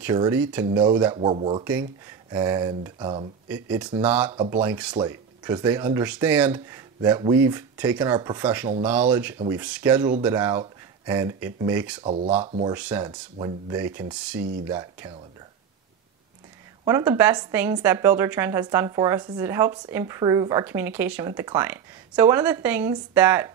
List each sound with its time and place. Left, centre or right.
0.0 s a woman's voice: centre
1.7 s a woman's voice: centre
3.6 s a woman's voice: centre
12.0 s speech: centre
12.7 s a woman's voice: centre
14.4 s speech: right
14.7 s a woman's voice: centre
16.8 s a woman's voice: centre